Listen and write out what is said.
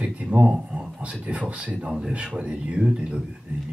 Effectivement, on s'est efforcé dans le choix des lieux, des